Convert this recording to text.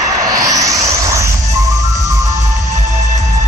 (no speech)